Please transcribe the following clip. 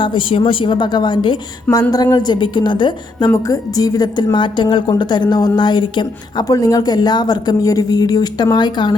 ആവശ്യമോ ശിവഭഗവാന്റെ മന്ത്രങ്ങൾ ജപിക്കുന്നത് നമുക്ക് ജീവിതത്തിൽ മാറ്റങ്ങൾ കൊണ്ടുതരുന്ന ഒന്നായിരിക്കും. അപ്പോൾ നിങ്ങൾക്ക് എല്ലാവർക്കും ഈ ഒരു വീഡിയോ ഇഷ്ടമായി കാണും.